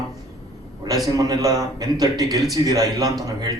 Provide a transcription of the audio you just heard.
ಒಳ್ಳೆ ಸಿನಿಮಾನೆಲ್ಲ ಬೆನ್ತಟ್ಟಿ ಗೆಲ್ಸಿದ್ದೀರಾ, ಇಲ್ಲ ಅಂತ ನಾವು ಹೇಳ್ತಾ.